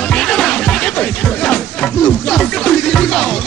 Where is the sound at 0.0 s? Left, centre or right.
Centre.